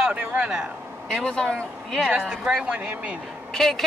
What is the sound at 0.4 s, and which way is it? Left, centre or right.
Speech, centre.